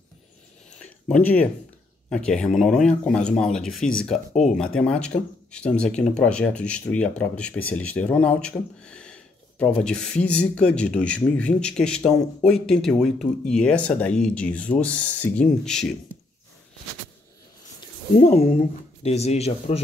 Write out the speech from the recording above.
Bom dia, aqui é Remo Noronha com mais uma aula de Física ou Matemática. Estamos aqui no projeto Destruir a Prova do Especialista em Aeronáutica, prova de Física de 2020, questão 88, e essa daí diz o seguinte: um aluno deseja projetar